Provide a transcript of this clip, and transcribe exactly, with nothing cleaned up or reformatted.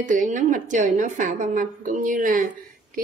Từ ánh nắng mặt trời nó phả vào mặt cũng như là.